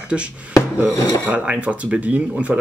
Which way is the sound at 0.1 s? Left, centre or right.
Centre.